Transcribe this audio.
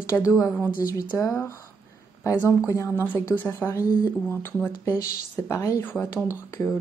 Cadeaux avant 18h. Par exemple, quand il y a un insecto safari ou un tournoi de pêche, c'est pareil, il faut attendre que